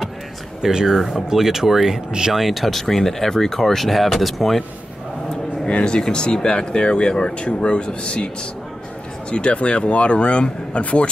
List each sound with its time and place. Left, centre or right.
0.6 s speech: centre
5.3 s speech: left
9.3 s speech: left